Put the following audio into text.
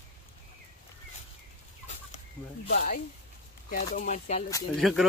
Bye. Que a don Marcial lo tiene. Yo creo.